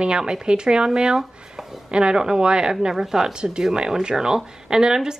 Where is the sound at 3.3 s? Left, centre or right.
Right.